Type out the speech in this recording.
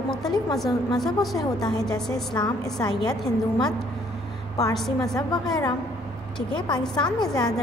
मुख्तलिफ़ मज़हबों से होता है, जैसे इस्लाम, ईसाइयत, हिंदू मत, पारसी मज़हब वग़ैरह। ठीक है, पाकिस्तान में ज़्यादातर।